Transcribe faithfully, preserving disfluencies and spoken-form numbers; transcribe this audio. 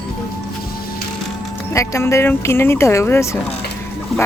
একটা আমাদের এরকম কিনে নিতে হবে, বুঝেছো?